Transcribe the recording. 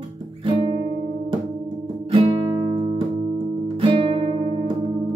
(no speech)